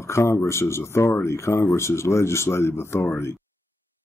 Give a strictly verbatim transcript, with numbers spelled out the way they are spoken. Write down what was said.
Congress's authority, Congress's legislative authority.